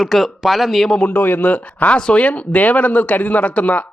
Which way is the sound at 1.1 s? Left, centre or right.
Left.